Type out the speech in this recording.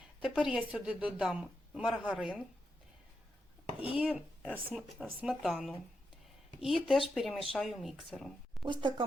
Тепер я сюди додам маргарин і сметану. І теж перемішаю міксером. Ось така.